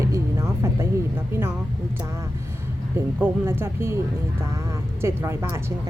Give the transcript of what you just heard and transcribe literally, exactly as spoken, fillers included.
อีเนาะสัตหีบเนาะพี่เนาะนี่จ้า เหรียญกลมนะจ้าพี่นี่จ้าเจ็ดร้อยบาทเช่นกัน